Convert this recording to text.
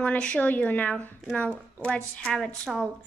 I'm going to show you now. Now let's have it solved.